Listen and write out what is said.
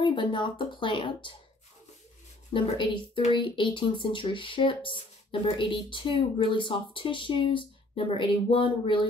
But not the plant. Number 83, 18th century ships. Number 82, really soft tissues. Number 81, really